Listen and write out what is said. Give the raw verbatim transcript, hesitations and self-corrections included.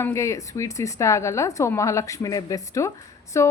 ನಮಗೆ ಸ್ವೀಟ್ಸ್ ಇಷ್ಟ ಆಗಲ್ಲ, ಸೊ ಮಹಾಲಕ್ಷ್ಮಿನೇ ಬೆಸ್ಟು. ಸೊ.